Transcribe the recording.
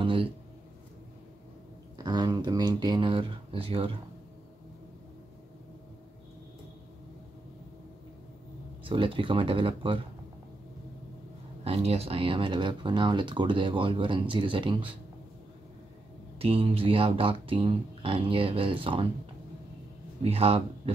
And the maintainer is here. So let's become a developer. And yes, I am a developer now. Let's go to the Evolver and see the settings. Themes, we have dark theme, and yeah, well, it's on. We have the